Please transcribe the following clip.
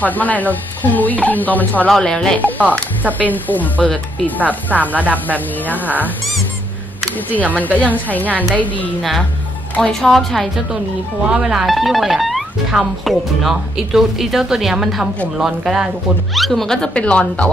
ช็อตเมื่อไหร่เราคงรู้อีกทีตอนมันช็อตเราแล้วแหละก็จะเป็นปุ่มเปิดปิดแบบ3ระดับแบบนี้นะคะ จริงๆอ่ะมันก็ยังใช้งานได้ดีนะออยชอบใช้เจ้าตัวนี้เพราะว่าเวลาที่ออยอ่ะทำผมเนาะอีเจ้าตัวเนี้ยมันทำผมลอนก็ได้ทุกคนคือมันก็จะเป็นลอนแต่